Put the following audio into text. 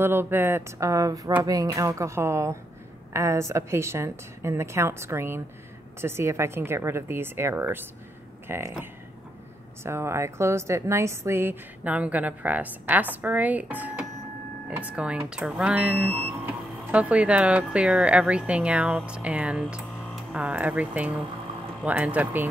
Little bit of rubbing alcohol as a patient in the count screen to see if I can get rid of these errors. Okay, so I closed it nicely. Now I'm gonna press aspirate. It's going to run. Hopefully that'll clear everything out and everything will end up being